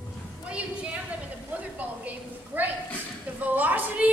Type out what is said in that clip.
The way you jammed them in the Blizzard Ball game was great. The velocity.